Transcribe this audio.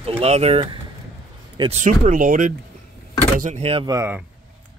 The leather, it's super loaded. Doesn't have a